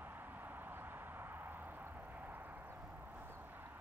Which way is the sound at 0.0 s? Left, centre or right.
Right.